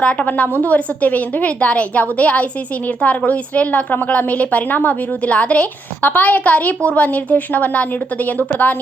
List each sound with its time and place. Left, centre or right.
0.0 s a woman's voice: left